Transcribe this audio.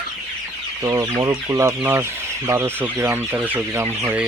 তো মোরগগুলো আপনার 1200 গ্রাম 1300 গ্রাম হয়ে।